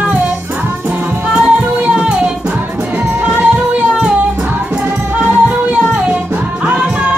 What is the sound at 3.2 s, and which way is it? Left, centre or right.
Music, right.